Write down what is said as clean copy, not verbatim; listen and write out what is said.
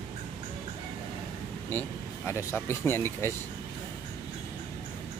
Nih ada sapinya nih guys.